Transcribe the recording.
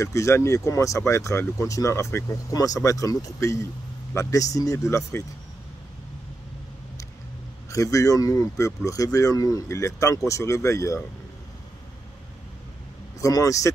Quelques années, comment ça va être le continent africain, comment ça va être notre pays, la destinée de l'Afrique. Réveillons-nous, peuple, réveillons-nous. Il est temps qu'on se réveille. Vraiment, cette